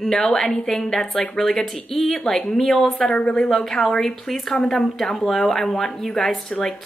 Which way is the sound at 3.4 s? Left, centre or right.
Centre.